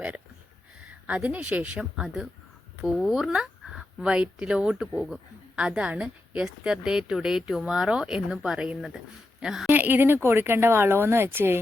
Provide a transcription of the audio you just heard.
വരും. അതിനുശേഷം അത് പൂർണ്ണ വൈറ്റിലോട്ട് പോകും. അതാണ് yesterday, today, tomorrow എന്ന് പറയുന്നത്. ഇതിന് കൊടുക്കേണ്ട വളമെന്ന് വെച്ച്.